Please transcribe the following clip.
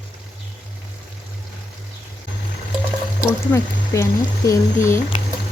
প্রথমে একটি প্যানে তেল দিয়ে।